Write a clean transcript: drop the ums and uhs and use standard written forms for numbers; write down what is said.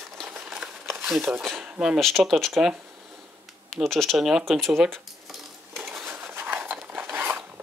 I tak, mamy szczoteczkę do czyszczenia końcówek.